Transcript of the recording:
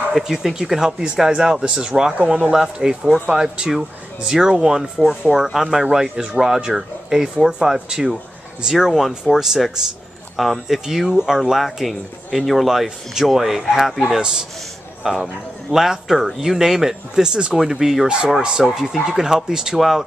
If you think you can help these guys out, this is Rocco on the left, A452-0144. On my right is Roger, A452-0146. If you are lacking in your life joy, happiness, laughter, you name it, this is going to be your source. So if you think you can help these two out,